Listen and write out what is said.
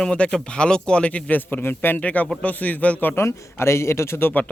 মধ্যে একটা ভালো কোয়ালিটির ড্রেস পরবেন। প্যান্টের কাপড়টাও Swiss ভয়েল কটন, আর এই এটা হচ্ছে দোপাট্টা।